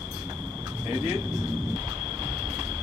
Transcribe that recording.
Edit.